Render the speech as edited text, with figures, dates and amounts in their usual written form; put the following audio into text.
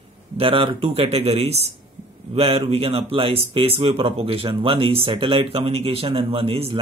There are two categories where we can apply space wave propagation. One is satellite communication and one is